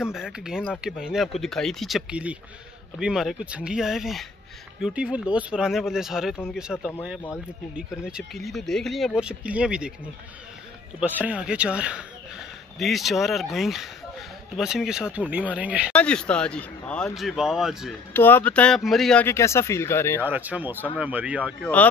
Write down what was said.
Back again. आपके भाई ने आपको दिखाई थी छिपकली, अभी हमारे कुछ संगी आए हुए हैं, ब्यूटीफुल दोस्त पुराने वाले सारे, तो उनके साथ हम आए माल की पूंडी करने। छिपकली तो देख ली है और छिपकलियाँ भी देखनी, तो बस आगे चार, these चार are going, तो बस इनके साथ पूंडी मारेंगे। हाँ जी उस्ताद जी। हाँ जी बाबा जी। तो आप बताएं, आप मरी आके कैसा फील कर रहे हैं? यार अच्छा मौसम है मरी आके। आप।